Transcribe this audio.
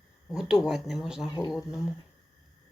Готувати не можна голодному.